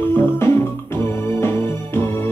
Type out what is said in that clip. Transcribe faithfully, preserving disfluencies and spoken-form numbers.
(no speech)